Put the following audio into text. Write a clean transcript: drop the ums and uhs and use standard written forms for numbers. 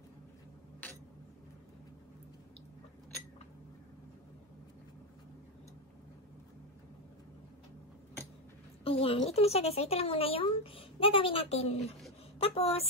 Ayan, ito na siya guys. So, ito lang muna yung gagawin natin. Tapos,